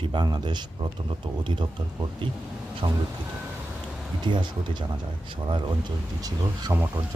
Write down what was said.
বাংলাদেশ প্রত্নতত্ত্ব অধিদপ্তর কর্তৃক সংরক্ষিত। ইতিহাস হতে জানা যায়, সরাইল অঞ্চলটি ছিল সমতট।